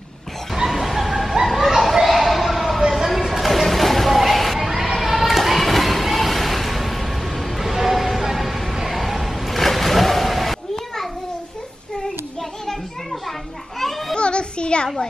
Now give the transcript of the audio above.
Me and my little sister getting a turtle backpack. I want to see that one.